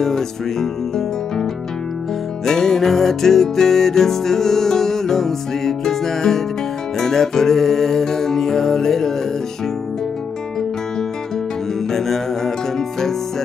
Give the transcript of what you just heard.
Was free. Then I took the dust of a long sleepless night and I put it on your little shoe. And then I confess.